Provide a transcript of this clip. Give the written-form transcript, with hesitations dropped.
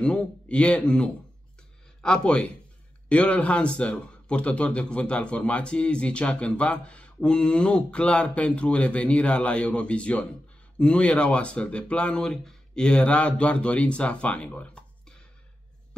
Nu e nu. Apoi, Iorel Hanser, purtător de cuvânt al formației, zicea cândva un nu clar pentru revenirea la Eurovision. Nu erau astfel de planuri, era doar dorința fanilor.